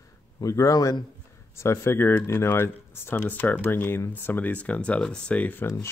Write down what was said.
We growing. So I figured, you know, it's time to start bringing some of these guns out of the safe and